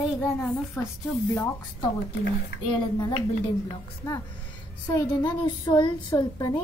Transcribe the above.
ಈಗ ನಾನು first blocks ತೊಗೋತೀನಿ, ಹೇಳಿದ್ನಲ್ಲ ಬಿಲ್ಡಿಂಗ್ ಬ್ಲಾಕ್ಸ್ನ. ಸೊ ಇದನ್ನು ನೀವು ಸ್ವಲ್ಪ ಸ್ವಲ್ಪನೇ.